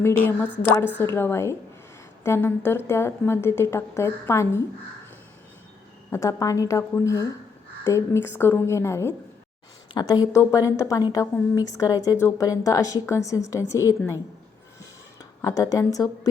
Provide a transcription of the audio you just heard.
मीडियमच जाडसर रवा आहे. त्यानंतर त्यामध्ये ते टाकतायत पाणी. आता पाणी टाकून हे ते मिक्स करून घेणार आहेत. आता हे तोपर्यंत पाणी टाकून मिक्स करायचं आहे जोपर्यंत अशी कन्सिस्टन्सी येत नाही. आता त्यांचं.